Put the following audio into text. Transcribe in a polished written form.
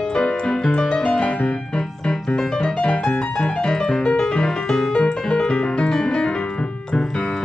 (no speech)